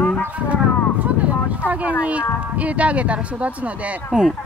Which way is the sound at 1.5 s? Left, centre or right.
Right.